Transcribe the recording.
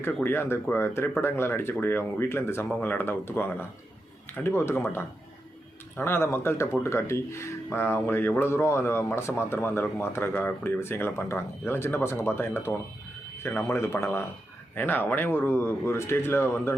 இருக்கக்கூடிய அந்த திரைப்படங்களை நடிக்கக்கூடிய அவங்க வீட்டில் இந்த சம்பவங்கள் நடந்தால் ஒத்துக்குவாங்களா? கண்டிப்பாக ஒத்துக்க மாட்டாங்க. ஆனால் அதை மக்கள்கிட்ட போட்டு காட்டி அவங்களை எவ்வளோ தூரம் அந்த மனசை மாத்திரமோ அந்த அளவுக்கு மாத்திரக்கூடிய விஷயங்களை பண்ணுறாங்க. இதெல்லாம் சின்ன பசங்க பார்த்தா என்ன தோணும்? சரி நம்மளும் இது பண்ணலாம். ஏன்னா அவனே ஒரு ஸ்டேஜில் வந்து.